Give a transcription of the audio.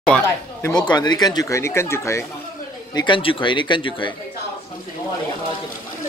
你唔好幹，你跟住佢，你跟住佢，你跟住佢，你跟住佢。